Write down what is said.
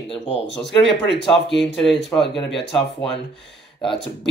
The Wolves. So it's going to be a pretty tough game today. It's probably going to be a tough one to beat.